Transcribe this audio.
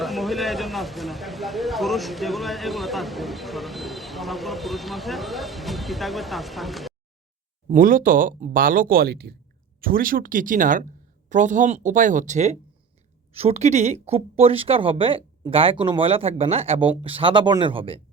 মহিলা এজন্য আসবে না, পুরুষ যেগুলো এগুলো তো আসবে সরাসরি। সবগুলো পুরুষ মাছের কি থাকবে, তাজ থাকবে। মূলত ভালো কোয়ালিটির ছুরি শুটকি চিনার প্রথম উপায় হচ্ছে শুটকিটি খুব পরিষ্কার হবে, গায়ে কোনো ময়লা থাকবে না এবং সাদা বর্ণের হবে।